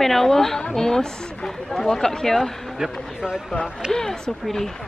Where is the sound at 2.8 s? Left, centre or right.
Right.